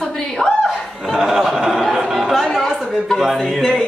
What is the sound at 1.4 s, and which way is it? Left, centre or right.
A man's voice, centre.